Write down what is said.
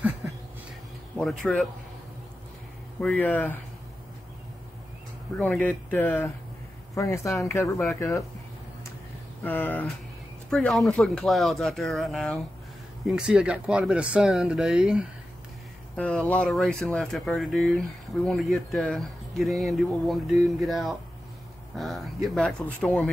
What a trip. We're going to get Frankenstein covered back up. It's pretty ominous looking clouds out there right now. You can see I got quite a bit of sun today. A lot of racing left up there to do. We want to get in, do what we want to do, and get out. Get back for the storm.